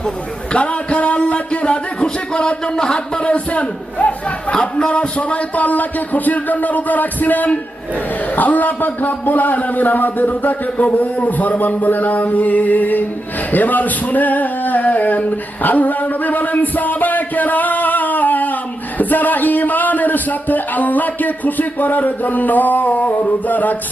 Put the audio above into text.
কারা কারা আল্লাহকে রাজি খুশি করার জন্য হাত বাড়াইছেন? আপনারা সবাই তো আল্লাহকে খুশির জন্য রোজা রাখছিলেন। আল্লাহ পাক রব্বুল আলামিন আমাদের রোজাকে কবুল ফরমান, বলেন আমিন। এবার শুনেন, আল্লাহ নবী বলেন, সাহাবায়ে কেরাম যারা ঈমানের সাথে আল্লাহকে খুশি করার জন্য রোজা রাখছে।